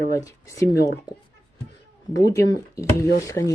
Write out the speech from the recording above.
Семерку. Будем ее сканировать.